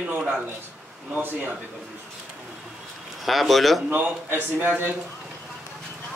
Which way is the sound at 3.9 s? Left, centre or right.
Right.